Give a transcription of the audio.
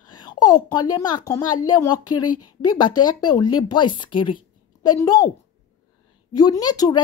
Ó kàn lè máa kàn máa lé wọn kiri bí ìgbà tó yẹ pé òun lé boys kiri. Pé no, you need to.